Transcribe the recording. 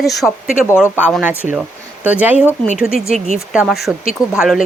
সব থেকে বড় পাওনা ছিল। তো যাই হোক, মিঠুদির যে গিফটটা আমার সত্যি খুব ভালো লেগেছে।